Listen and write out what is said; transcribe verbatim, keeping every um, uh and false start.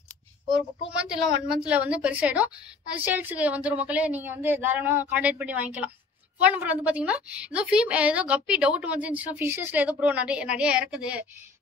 ஒரு two month இல்லை one மந்த்தில் வந்து பெருசாகிடும். அது சேல்ஸுக்கு வந்துடும் மக்களே. நீங்கள் வந்து தாராளமாக கான்டாக்ட் பண்ணி வாங்கிக்கலாம். ஃபோன் நம்பர் வந்து பார்த்தீங்கன்னா ஏதோ ஃபீ ஏதோ கப்பி டவுட் வந்துருந்துச்சுன்னா, ஃபிஷ்ஷஸில் ஏதோ ப்ரோ நிறைய நிறைய இறக்குது.